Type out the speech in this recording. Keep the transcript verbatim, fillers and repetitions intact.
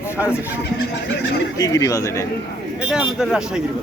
সাড়ে চারশো। কি গিরিবাজ এটা? এটা আমাদের রাজশাহী গিরিবাজ।